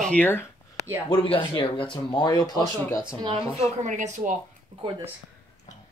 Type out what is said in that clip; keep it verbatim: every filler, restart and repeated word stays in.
Here. Yeah. What do we got here? We got some Mario plush. We got some Also, hang on, I'm gonna throw Kermit against the wall. Record this.